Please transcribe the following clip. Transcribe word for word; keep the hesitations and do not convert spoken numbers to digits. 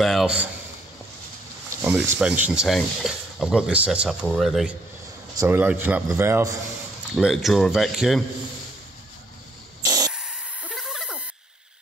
Valve on the expansion tank. I've got this set up already. So we'll open up the valve, let it draw a vacuum.